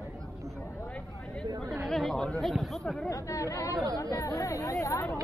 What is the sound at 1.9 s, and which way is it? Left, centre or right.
Speech, centre.